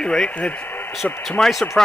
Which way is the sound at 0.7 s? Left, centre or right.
Left.